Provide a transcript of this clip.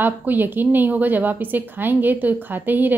आपको यकीन नहीं होगा, जब आप इसे खाएंगे तो खाते ही रह।